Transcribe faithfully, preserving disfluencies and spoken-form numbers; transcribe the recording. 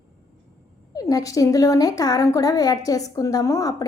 Next ఇందులోనే కారం కూడా యాడ్ చేసుకుందాము. అప్పుడే.